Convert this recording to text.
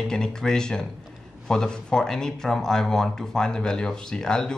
An equation for any term I want to find the value of c. I'll do.